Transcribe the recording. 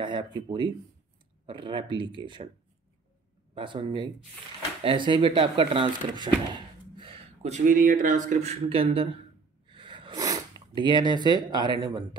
है आपकी पूरी रेप्लिकेशन। बात समझ में आई? ऐसे ही बेटा आपका ट्रांसक्रिप्शन है, कुछ भी नहीं है ट्रांसक्रिप्शन के अंदर, डीएनए से आरएनए बनता।